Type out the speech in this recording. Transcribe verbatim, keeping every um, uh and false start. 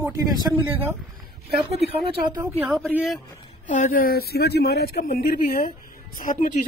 Motivation मिलेगा। मैं आपको दिखाना चाहता हूँ कि यहाँ पर ये शिवाजी महाराज का मंदिर भी है, साथ में।